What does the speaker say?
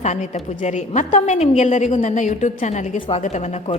ಸಾನ್ವಿತಾ ಪೂಜಾರಿ. ಮತ್ತೊಮ್ಮೆ ನಿಮಗೆಲ್ಲರಿಗೂ ನನ್ನ ಯೂಟ್ಯೂಬ್ ಚಾನಲ್ಗೆ ಸ್ವಾಗತವನ್ನು.